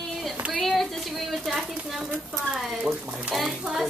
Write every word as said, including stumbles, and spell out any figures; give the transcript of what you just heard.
Agree or disagree with Jackie's number five? Where's my Ben plus.